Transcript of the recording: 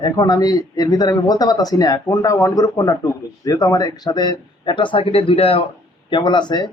এখন আমি এর ভিতরে আমি বলতে পারতাছি না কোনটা ওয়ান গ্রুপ কোনটা টু গ্রুপ, যেহেতু আমার একসাথে একটা সার্কিটে দুইটা কেবল আছে।